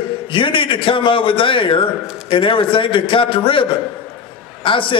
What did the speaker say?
You need to come over there and everything to cut the ribbon. I said,